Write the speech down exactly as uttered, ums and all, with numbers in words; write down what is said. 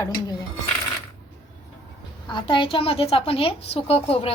काढून घेऊया. आता याच्यामध्येच आपण हे सुकं खोबरं.